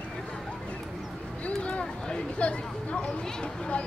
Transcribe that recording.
Because not only.